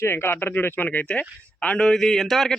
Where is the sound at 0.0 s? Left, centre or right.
Left.